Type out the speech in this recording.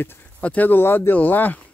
Até do lado de lá.